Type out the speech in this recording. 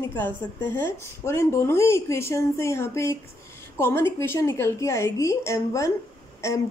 निकाल सकते हैं और इन दोनों ही इक्वेशन से यहाँ पे एक कॉमन इक्वेशन निकल के आएगी m1 m।